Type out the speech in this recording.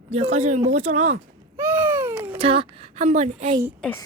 니 아까 전에 먹었잖아. 자, 한번 AS.